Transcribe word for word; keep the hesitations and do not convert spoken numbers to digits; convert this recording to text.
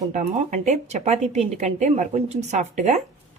ఉంటామో, అంటే చపాతీ పిండి కంటే మరికొంచెం సాఫ్ట్గా.